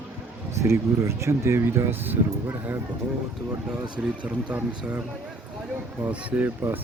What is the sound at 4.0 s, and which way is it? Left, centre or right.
Speech, right.